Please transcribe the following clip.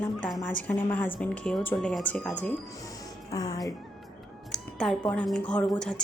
তার মাঝখানে আমার হাজব্যান্ড খেয়েও চলে গেছে কাজে। আর তারপর আমি ঘর গোছাচ্ছি।